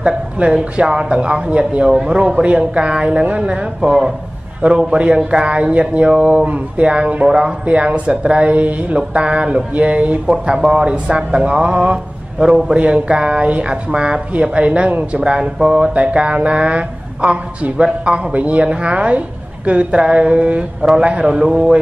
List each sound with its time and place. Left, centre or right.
0.0 s speech: right
15.2 s speech: centre